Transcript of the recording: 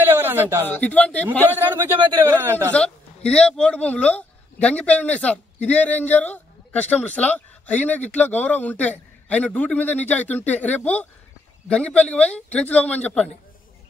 ఇటువంటి ముఖ్యమంత్రి సార్, ఇదే పోడు భూములు గంగిపై ఉన్నాయి సార్. ఇదే రేంజర్ కస్టమర్స్ అయినా ఇట్లా గౌరవం ఉంటే, ఆయన డ్యూటీ మీద నిజాయితీ ఉంటే రేపు గంగిపల్లికి పోయి ట్రెంచ్ దోగమని చెప్పండి.